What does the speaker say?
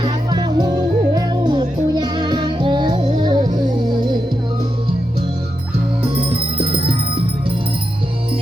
ปู่ย่าเอ้ย